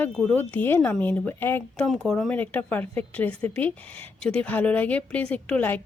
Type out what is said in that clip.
গুঁড়ো দিয়ে নামিয়ে নেব। একদম গরমের একটা পারফেক্ট রেসিপি। যদি ভালো লাগে প্লিজ একটু লাইক।